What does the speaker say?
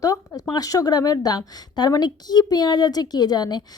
500 গ্রামের দাম। তার মানে কি পেঁয়াজ আছে কে জানে।